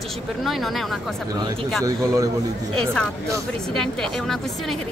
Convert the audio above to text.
Per noi non è una cosa politica. Non è questione di colore politico. Esatto, Presidente, è una questione che